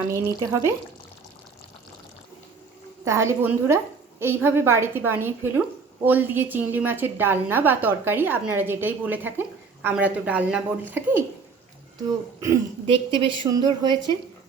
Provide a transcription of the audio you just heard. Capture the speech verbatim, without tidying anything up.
নামিয়ে নিতে হবে। তাহলে বন্ধুরা, এইভাবে বাড়িতে বানিয়ে ফেলুন ওল দিয়ে চিংড়ি মাছের ডালনা বা তরকারি, আপনারা যেটাই বলে থাকেন, আমরা তো ডালনা বলে থাকি। তো দেখতে বেশ সুন্দর হয়েছে।